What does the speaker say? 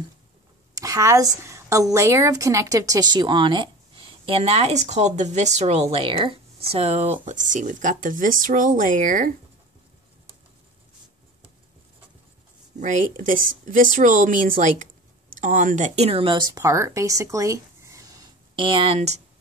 has a layer of connective tissue on it, and that is called the visceral layer. So let's see, we've got the visceral layer, right? This visceral means like on the innermost part, basically. And